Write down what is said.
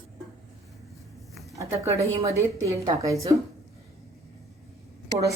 आता कढईमध्ये तेल टाकायचं. थोडं.